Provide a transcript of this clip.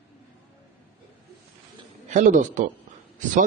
Hello दोस्तों, स्वागत।